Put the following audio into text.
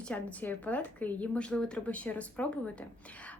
До цієї палетки, її, можливо, треба ще розпробувати.